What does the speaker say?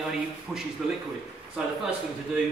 Only pushes the liquid. So the first thing to do